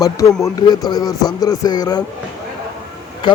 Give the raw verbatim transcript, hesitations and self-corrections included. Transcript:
மற்றும் ஒன்றிய தலைவர் சந்திரசேகரன்.